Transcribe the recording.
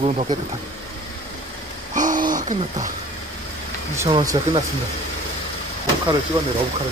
더 깨끗하게. 아, 끝났다. 2,000원 진짜 끝났습니다. 러브카를 찍었네, 러브카를.